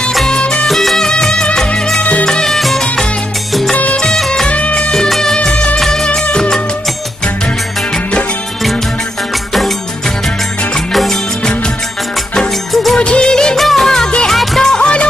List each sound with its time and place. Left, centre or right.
0.3 s music: centre
0.7 s music: centre
2.0 s music: left
2.2 s music: centre
3.7 s music: left
4.0 s music: centre
4.5 s music: left
4.9 s music: centre
5.8 s music: centre
10.9 s music: centre
12.9 s music of bollywood: centre
13.6 s music: centre
14.8 s music: left